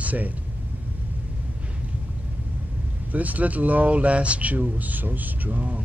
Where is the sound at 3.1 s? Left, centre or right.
Right.